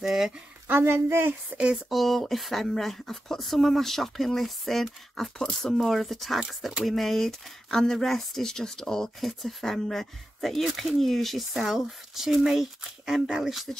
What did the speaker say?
There. And then this is all ephemera. I've put some of my shopping lists in, I've put some more of the tags that we made, and the rest is just all kit ephemera that you can use yourself to make, embellish the